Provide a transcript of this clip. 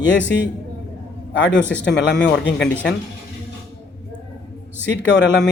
AC, audio system எல்லாமே working condition. Seat cover எல்லாமே.